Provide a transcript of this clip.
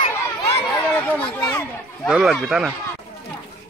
জল লাগবে তা না?